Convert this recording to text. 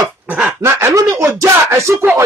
Na ɛno ne ogya a ɛhye kɔ.